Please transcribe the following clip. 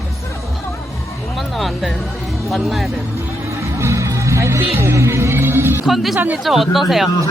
못 만나면 안 돼. 만나야 돼. 파이팅! 컨디션이 좀 어떠세요?